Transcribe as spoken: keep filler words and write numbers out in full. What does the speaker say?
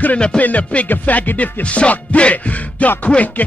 Couldn't have been a bigger faggot if you sucked dick. Duck quick and